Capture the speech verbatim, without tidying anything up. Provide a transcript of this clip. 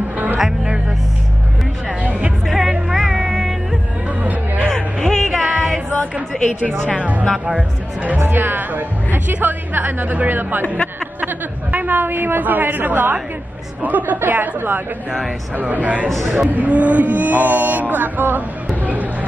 I'm nervous. It's Kern Mern! Hey guys, welcome to A J's channel. Not ours, it's hers. Yeah. And she's holding the another gorilla pod. Hi Maui, want to say hi to the vlog? Yeah, it's a vlog. Nice. Hello guys. Oh.